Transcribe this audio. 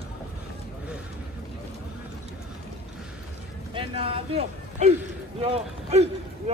Ένα, δύο. Δύο.